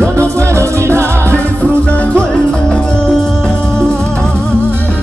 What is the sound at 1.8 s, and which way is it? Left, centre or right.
Music, left.